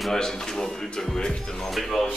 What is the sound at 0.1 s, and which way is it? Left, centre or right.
A man's voice, centre.